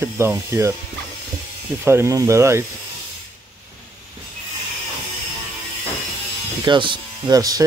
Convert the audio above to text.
Down here, if I remember right, because they're